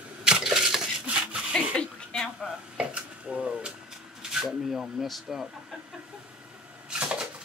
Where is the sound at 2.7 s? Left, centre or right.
Right.